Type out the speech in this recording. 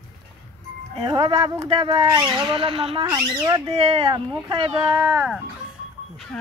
एहो बाबू के देबै, एहो बोला मम्मा हमरो दे, हमहूँ खैबा।